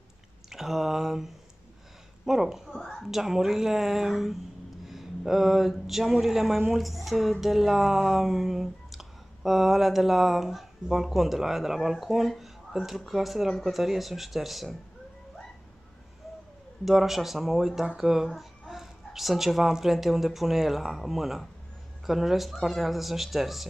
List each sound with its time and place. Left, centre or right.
0.5 s a woman's voice: centre
2.7 s a woman's voice: centre
3.0 s a woman's voice: centre
4.8 s music: centre
6.2 s a woman's voice: centre
16.8 s a woman's voice: centre